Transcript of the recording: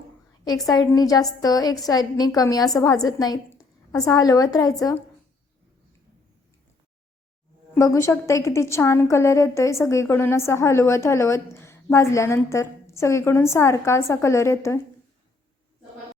एक साईडनी जास्त, एक साईडनी कमी असं भाजत नाहीत, असं हलवत राहायचं. बघू शकताय किती छान कलर येतोय सगळीकडून. असं हलवत हलवत भाजल्यानंतर सगळीकडून सारखा असा कलर येतोय.